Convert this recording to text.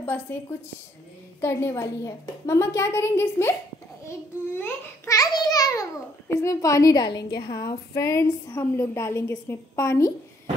बस ये कुछ करने वाली है। मम्मा क्या करेंगे इसमें? इसमें पानी डालेंगे। इसमें पानी डालेंगे। हाँ फ्रेंड्स, हम लोग डालेंगे इसमें पानी।